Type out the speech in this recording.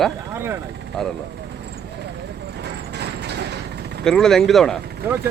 ಆರಲ್ಲ. ಕರುಗಳಲ್ಲಿ ಹೆಂಗೆ ಬಿದ್ದಾವಣ?